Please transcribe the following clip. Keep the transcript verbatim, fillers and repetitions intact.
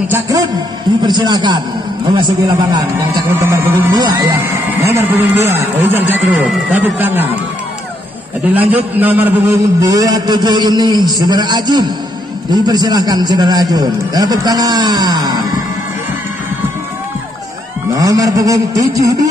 Cakrun dipersilakan memasuki lapangan. Yang Cakrun nomor punggung dua ya. Nomor punggung dua Ujang Cakrun, tepuk tangan. Dilanjut nomor punggung dua puluh tujuh ini Saudara Ajun, dipersilahkan Saudara Ajun, tepuk tangan. Nomor punggung tujuh puluh dua.